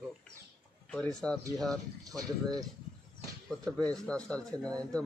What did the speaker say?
ఒరిస్సా, బీహార్, మధ్యప్రదేశ్, ఉత్తరప్రదేశ్ రాష్ట్రాలకు చెందిన ఎంతో.